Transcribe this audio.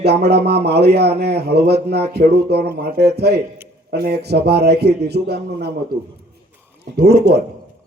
ગામડામાં માળિયા અને હળવદના ખેડૂતો માટે થઈ અને એક સભા રાખી હતી. શું ગામનું નામ હતું? ધૂળકોટ.